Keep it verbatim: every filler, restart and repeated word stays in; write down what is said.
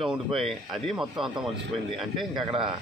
ఉండిపోయి అది మొత్తం అంతా మలిసిపోయింది. అంటే ఇంక అక్కడ.